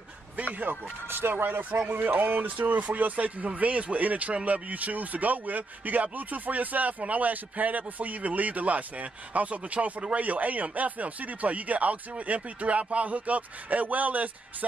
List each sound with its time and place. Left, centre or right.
0.7 s speech: right